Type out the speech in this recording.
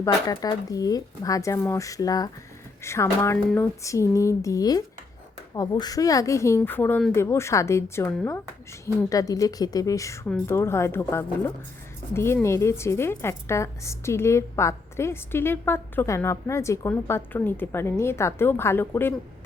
বাটাটা দিয়ে ভাজা মশলা, সামান্য চিনি দিয়ে, অবশ্যই আগে হিং ফোড়ন দেবো স্বাদের জন্য, হিংটা দিলে খেতে বেশ সুন্দর হয় ধোকাগুলো। দিয়ে নেড়ে চেড়ে একটা স্টিলের পাত্রে, স্টিলের পাত্র কেন আপনারা যে কোনো পাত্র নিতে পারেন, নিয়ে তাতেও ভালো করে।